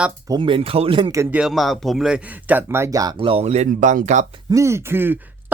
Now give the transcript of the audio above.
ผมเห็นเขาเล่นกันเยอะมาก ผมเลยจัดมาอยากลองเล่นบ้างครับ นี่คือ